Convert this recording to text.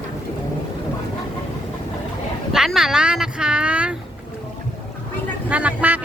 ร้านหมาล่านะคะ น่ารักมาก